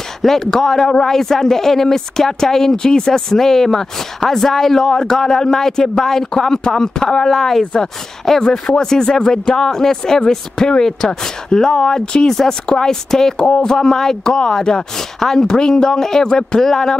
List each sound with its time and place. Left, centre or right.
0.2 s speech: centre